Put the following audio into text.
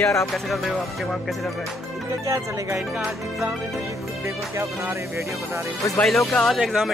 यार आप कैसे चल रहे हो, आपके वहाँ कैसे चल रहा है? इनका क्या चलेगा, इनका आज एग्जाम है तो ये खुद देखो क्या बना रहे हैं, वीडियो बना रहे हैं। उस भाई लोग का आज एग्जाम है।